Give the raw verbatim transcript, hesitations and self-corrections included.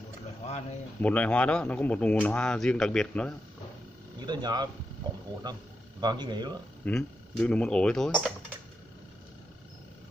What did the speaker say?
Một loại hoa này. Một loại hoa đó, nó có một nguồn hoa riêng đặc biệt của nó đó. Như tôi nhà có một ổ năm vàng như nghệ đó. Ừ, được một ổ thôi.